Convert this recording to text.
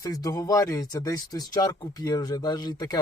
Хтось договарюється, десь хтось чарку п'є вже, навіть і таке.